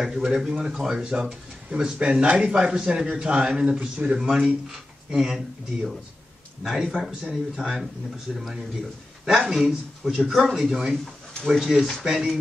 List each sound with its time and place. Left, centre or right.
0.0 s speech: centre
7.6 s speech: centre
12.1 s speech: centre